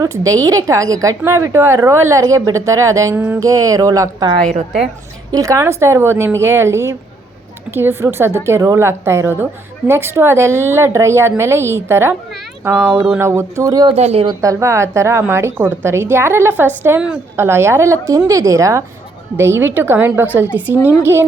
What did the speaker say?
Fruits direct ಹಾಗೆ cut ಮಾಡಿಬಿಟ್ಟು ಆ ರೋಲರ್ಗೆ ಬಿಡ್ತಾರೆ. ಅದು ಹಂಗೆ ರೋಲ್ ಆಗ್ತಾ ಇರುತ್ತೆ. ಇಲ್ಲಿ ಕಾಣಿಸ್ತಾ ಇರ್ಬೋದು ನಿಮಗೆ, ಅಲ್ಲಿ ಕಿವಿ ಫ್ರೂಟ್ಸ್ ಅದಕ್ಕೆ ರೋಲ್ ಆಗ್ತಾ ಇರೋದು. ನೆಕ್ಸ್ಟು ಅದೆಲ್ಲ ಡ್ರೈ ಆದಮೇಲೆ ಈ ಥರ ಅವರು ನಾವು ತುರಿಯೋದಲ್ಲಿರುತ್ತಲ್ವ, ಆ ಥರ ಮಾಡಿ ಕೊಡ್ತಾರೆ. ಇದು ಯಾರೆಲ್ಲ ಫಸ್ಟ್ ಟೈಮ್ ಅಲ್ಲ, ಯಾರೆಲ್ಲ ತಿಂದಿದ್ದೀರಾ, ದಯವಿಟ್ಟು ಕಮೆಂಟ್ ಬಾಕ್ಸಲ್ಲಿ ತಿಳಿಸಿ ನಿಮ್ಗೆ.